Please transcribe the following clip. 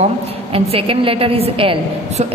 And second letter is L. So.